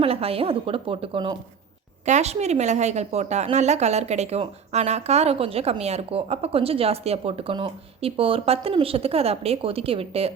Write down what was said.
மிளகாயும் அது கூட போட்டுக்கணும். காஷ்மீரி மிளகாய்கள் போட்டால் நல்லா கலர் கிடைக்கும். ஆனால் காரம் கொஞ்சம் கம்மியாக இருக்கும். அப்போ கொஞ்சம் ஜாஸ்தியாக போட்டுக்கணும். இப்போது ஒரு 10 நிமிஷத்துக்கு அதை அப்படியே கொதிக்க விட்டு.